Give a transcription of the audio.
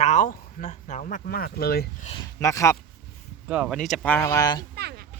าวนะหนาวมากๆเลย นะครับ ก็วันนี้จะพามา ตั้งอ่ะ